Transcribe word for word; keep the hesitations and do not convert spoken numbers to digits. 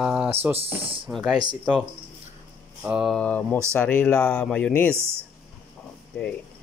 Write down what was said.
Uh, sauce mga guys, ito uh, mozzarella mayonnaise. Okay.